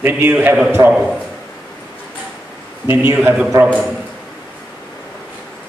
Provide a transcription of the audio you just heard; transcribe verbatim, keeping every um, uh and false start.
Then you have a problem. Then you have a problem.